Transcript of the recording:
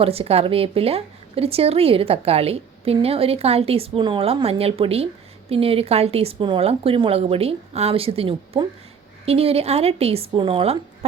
കുറച്ച് കറിവേപ്പില, ഒരു ചെറിയൊരു തക്കാളി, പിന്നെ ഒരു കാൽ ടീസ്പൂണോളം മഞ്ഞൾപ്പൊടിയും പിന്നെ ഒരു കാൽ ടീസ്പൂണോളം കുരുമുളക് പൊടിയും ആവശ്യത്തിന് ഉപ്പും ഇനി ഒരു അര ടീസ്പൂണോളം.